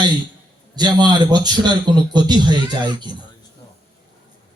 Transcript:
যে আমার বৎসটার কোনো ক্ষতি হয়ে যায় কিনা।